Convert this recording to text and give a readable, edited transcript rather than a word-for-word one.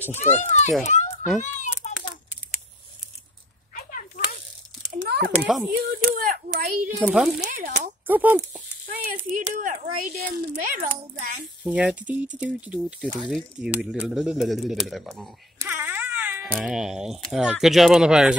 Yeah. Hmm? I can pump. No, You can pump. If you do it right in the middle. Go pump. If you do it right in the middle, then. Yeah. Hi. Hi. All right. Good job on the fires.